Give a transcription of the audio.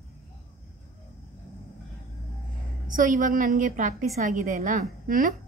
So ಇವಾಗ ನನಗೆ practice ಆಗಿದೆ ಅಲ್ಲ, ನಾನು.